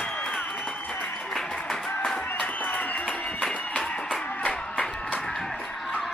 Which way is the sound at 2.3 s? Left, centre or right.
Left.